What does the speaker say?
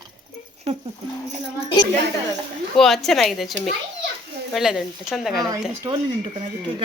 ಓ, ಅದು ಚೆನ್ನಾಗಿದೆ ಚುಮ್ಮಿ, ಒಳ್ಳೆದುಂಟು, ಚಂದ ಕಾಣುತ್ತೆ. ಸ್ಟೋನ್ ಉಂಟು ಕಣ ಅದಕ್ಕೆ.